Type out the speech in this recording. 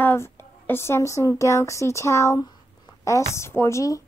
Have a Samsung Galaxy Tab S 4G.